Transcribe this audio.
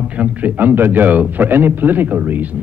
Country undergo for any political reason.